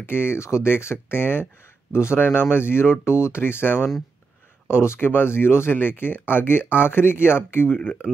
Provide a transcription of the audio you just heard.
के इसको देख सकते हैं। दूसरा इनाम है 0237 और उसके बाद 0 से लेके आगे आखिरी की आपकी।